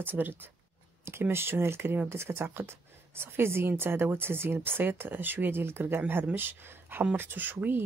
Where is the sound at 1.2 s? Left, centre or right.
Right.